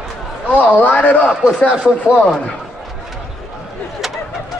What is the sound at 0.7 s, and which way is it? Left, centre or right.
Speech, left.